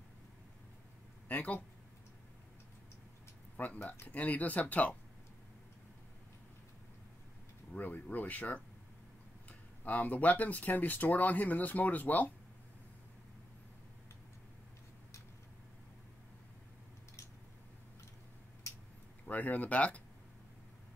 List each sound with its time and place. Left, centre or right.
1.3 s speech: left
3.5 s speech: left
7.7 s speech: left
19.2 s speech: left